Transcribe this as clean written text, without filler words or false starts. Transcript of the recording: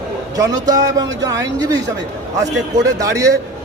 জনতা এবং একজন আইনজীবী হিসাবে আজকে কোর্টে দাঁড়িয়ে।